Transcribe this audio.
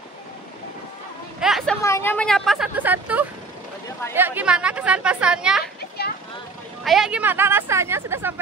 Ya, semuanya menyapa satu-satu. Ya, gimana kesan pesannya? Ayo, gimana rasanya sudah sampai?